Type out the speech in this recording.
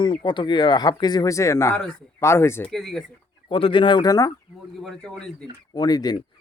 কত কি half KG হয়েছে না পার হয়েছে। পার হয়েছে? কেজি গেছে। কতদিন হয় উঠানো? মুরগি বলেছে 19 দিন। 19 দিন।